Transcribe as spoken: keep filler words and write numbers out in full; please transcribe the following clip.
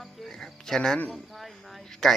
นะครับฉะนั้น ไก่